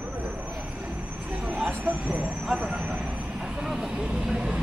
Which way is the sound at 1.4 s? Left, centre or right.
Right.